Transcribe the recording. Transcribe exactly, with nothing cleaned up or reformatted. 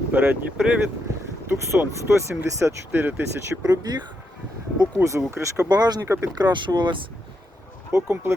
Передній привід. Туксон, сто сімдесят чотири тисячі пробіг. По кузову кришка багажника підкрашувалась. По комплектації.